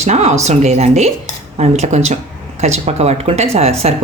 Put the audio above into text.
అవసరం లేదండి, మనం ఇట్లా కొంచెం కచ్చపక్క పట్టుకుంటే సరిపోతుంది.